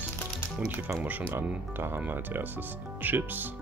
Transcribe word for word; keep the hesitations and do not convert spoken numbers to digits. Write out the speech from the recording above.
Und hier fangen wir schon an. Da haben wir als erstes Chips.